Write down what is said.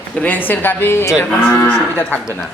রেঞ্জের গাবি, এটার কোনো সুযোগ সুবিধা থাকবে না।